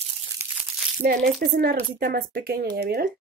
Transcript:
Vean, esta es una rosita más pequeña, ¿ya vieron?